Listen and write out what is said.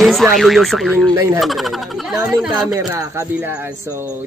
Is namin yung sukling 900. Naming camera, kabilaan. So,